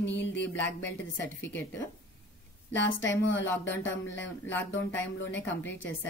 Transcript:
నీల్ది black belt certificate. Last time lockdown టైంలోనే complete చేశారు.